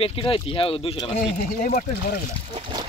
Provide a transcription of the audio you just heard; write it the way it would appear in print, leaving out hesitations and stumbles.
পেট হইতি হ্যাঁ 200 টাকা। এই মাছটা বড় না।